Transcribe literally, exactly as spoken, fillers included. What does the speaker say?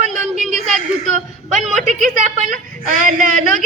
दोन तीन दिवसात धुतो, पण मोठे केस आपण अ, ल-.